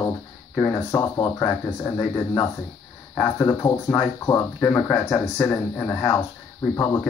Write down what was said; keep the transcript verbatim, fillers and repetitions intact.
During a softball practice, and they did nothing. After the Pulse nightclub, Democrats had a sit-in in the House. Republicans